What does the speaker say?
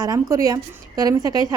आराम करूया, कारण मी सकाळी.